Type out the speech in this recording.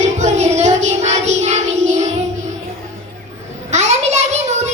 പുഞ്ചിരി തൂകി മദീന മിന്നി. ആലമിലാകെ.